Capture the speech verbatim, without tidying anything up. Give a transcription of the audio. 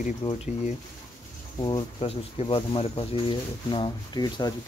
Pro चाहिए। और plus उसके बाद हमारे पास ये अपना ट्रीट्स आ चुके।